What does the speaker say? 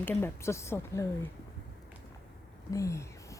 กันแบบสดๆเลย นี่